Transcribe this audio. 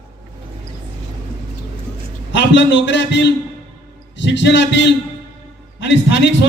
आपलं नोकऱ्यातील, शिक्षणातील आणि स्थानिक.